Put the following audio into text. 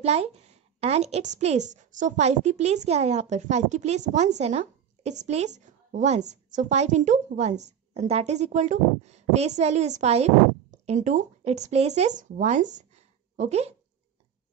And its place. So 5 की place क्या है यहाँ पर? 5 की place ones है ना, its place ones. So 5 into ones and that is equal to face value is 5 into its place is ones, okay.